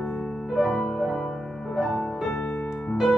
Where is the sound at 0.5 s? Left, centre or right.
Centre.